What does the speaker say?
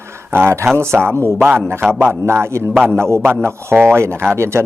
ทั้ง 3 หมู่บ้านนะครับ บ้านนาอินบ้านนาโอบ้านนาคอยนะครับเรียนเชิญ